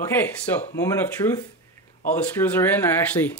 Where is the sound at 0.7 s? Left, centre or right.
Centre.